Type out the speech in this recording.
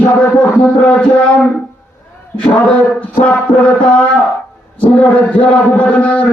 হিসাবে উপস্থিত রয়েছেন সাবেক ছাত্রনেতা সিলেটের জেলা যুবদলের।